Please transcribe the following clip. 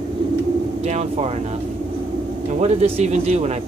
Down far enough. And what did this even do when I